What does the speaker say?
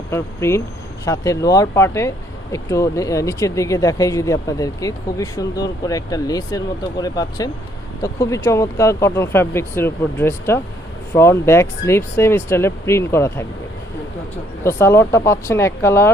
আপনার প্রিন্ট, সাথে লোয়ার পার্টে একটু নিচের দিকে দেখাই যদি আপনাদেরকে, খুবই সুন্দর করে একটা লেসের মতো করে পাচ্ছেন। তো খুবই চমৎকার কটন ফ্যাব্রিক্সের উপর ড্রেসটা, front back sleeve same স্টাইলে প্রিন্ট করা থাকবে। তো সালোয়ারটা পাচ্ছেন এক কালার।